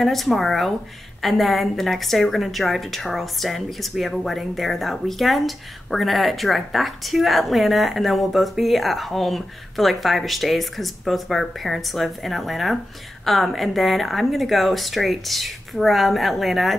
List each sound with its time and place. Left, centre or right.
0.0 s a woman's voice: centre